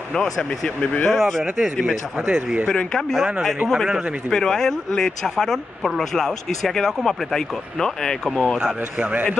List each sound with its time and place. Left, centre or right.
0.1 s speech: centre
2.7 s speech: centre
4.3 s speech: centre
8.5 s speech: centre
9.0 s a man's voice: right